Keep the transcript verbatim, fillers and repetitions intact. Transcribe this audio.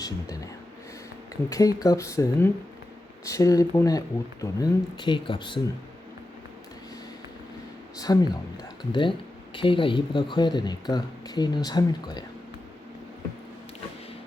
보시면 되네요. 그럼 k 값은 칠분의 오 또는 k 값은 삼이 나옵니다. 근데 k가 이보다 커야 되니까 k는 삼일 거예요.